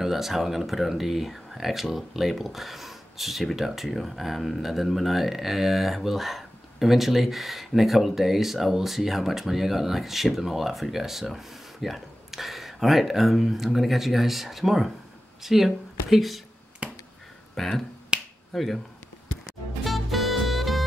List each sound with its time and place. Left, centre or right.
0.0 s speech: centre
16.8 s finger snapping: right
17.6 s speech: centre
18.1 s finger snapping: centre
18.5 s speech: centre
19.4 s music: centre